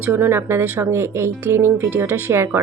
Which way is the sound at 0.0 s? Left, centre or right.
Right.